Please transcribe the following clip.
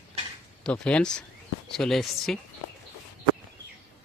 তো ফ্রেন্ডস, চলে এসেছি।